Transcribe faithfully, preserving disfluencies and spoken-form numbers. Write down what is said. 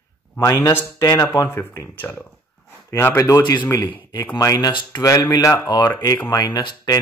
Minus ten upon fifteen. चलो, तो यहाँ पे दो चीज मिली, एक माइनस ट्वेल्व मिला और एक माइनस टेन।